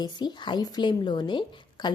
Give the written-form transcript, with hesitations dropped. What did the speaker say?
వేసి హై ఫ్లేమ్లోనే.